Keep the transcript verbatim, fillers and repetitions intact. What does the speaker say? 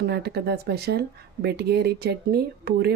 ಕರ್ನಾಟಕದ ಸ್ಪೆಷಲ್ ಬೆಟಗೇರಿ ಚಟ್ನಿ ಪೂರಿ.